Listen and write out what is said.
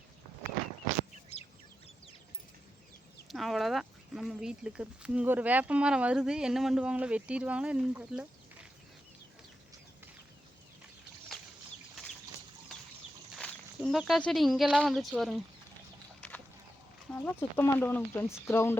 அவ்வளோதான் நம்ம வீட்டில் இருக்கிறது. இங்கே ஒரு வேப்ப மரம் வருது, என்ன பண்ணுவாங்களோ, வெட்டிடுவாங்களோ என்னன்னு தெரியல. சுண்டக்காய் செடி இங்கெல்லாம் வந்துச்சு வருங்க. நல்லா சுத்தமாக ஃப்ரெண்ட்ஸ் கிரவுண்டு.